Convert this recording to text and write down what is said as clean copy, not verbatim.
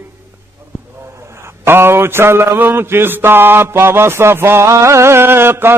او چلوم چې ستا په وصف.